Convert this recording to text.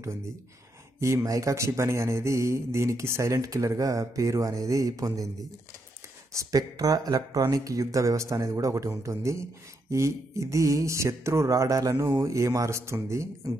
ఉంటుంది. ఈ మైకా క్షిపణి అనేది దీనికి సైలెంట్ కిల్లర్గా పేరు అనేది పొందింది. స్పెక్ట్రా ఎలక్ట్రానిక్ యుద్ధ వ్యవస్థ అనేది కూడా ఒకటి ఉంటుంది. ఇది శత్రు రాడార్లను ఏమారుస్తుంది.